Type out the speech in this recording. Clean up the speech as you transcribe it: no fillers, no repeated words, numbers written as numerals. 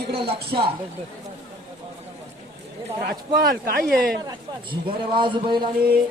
इकडे लक्षा. राजपाल काय आहे? जिगरबाज बैल आणि.